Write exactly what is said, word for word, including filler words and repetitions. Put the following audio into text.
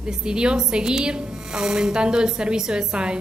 Decidió seguir aumentando el servicio de S A E.